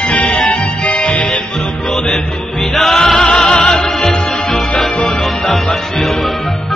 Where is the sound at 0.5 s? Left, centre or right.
Left.